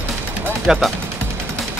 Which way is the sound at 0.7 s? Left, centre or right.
Centre.